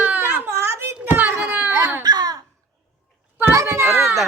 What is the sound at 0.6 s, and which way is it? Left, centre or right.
Speech, right.